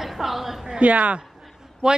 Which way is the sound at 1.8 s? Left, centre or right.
Right.